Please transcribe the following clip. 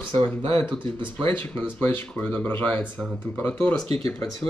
Все виглядає. Тут є дисплейчик, на дисплейчику відображається температура, скільки працює.